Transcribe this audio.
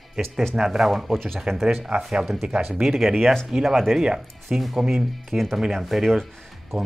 Este Snapdragon 8S Gen 3 hace auténticas virguerías y la batería, 5500 mAh con